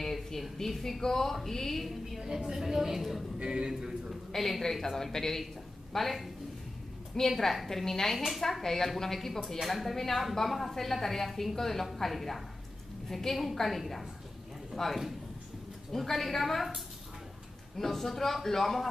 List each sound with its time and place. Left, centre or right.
0.0 s speech: centre
2.2 s a woman's voice: centre
3.4 s a man's voice: centre
4.3 s a woman's voice: centre